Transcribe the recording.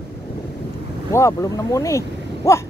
Wah, belum nemu nih. Wah,